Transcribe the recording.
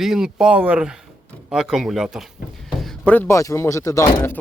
Green Power акумулятор. Придбати ви можете даний автомобіль.